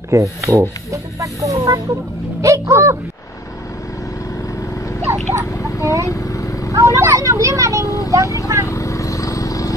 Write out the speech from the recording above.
Oke, oh. Iku. Aku udah nang beli maning jangkrik, Mang.